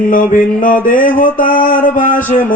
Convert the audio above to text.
ভিন্ন ভিন্ন দেহ তার ভাসে।